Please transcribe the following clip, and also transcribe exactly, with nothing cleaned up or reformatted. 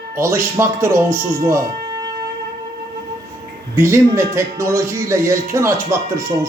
Alışmaktır onsuzluğa. Bilim ve teknolojiyle yelken açmaktır sonsuzluğa.